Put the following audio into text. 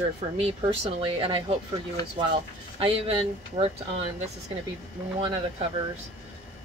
For me personally, and I hope for you as well. I even worked on, this is going to be one of the covers.